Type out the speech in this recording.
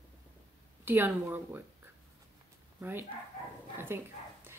Dionne Warwick, right? I think.